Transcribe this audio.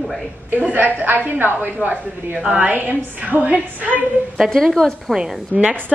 Anyway, it was I cannot wait to watch the video. I am so excited. That didn't go as planned. Next